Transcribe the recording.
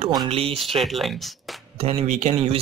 Only straight lines. Then we can use